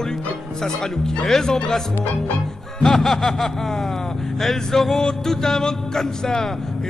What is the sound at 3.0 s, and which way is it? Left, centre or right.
A man's voice, centre.